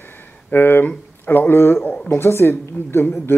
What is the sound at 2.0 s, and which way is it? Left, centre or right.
Speech, left.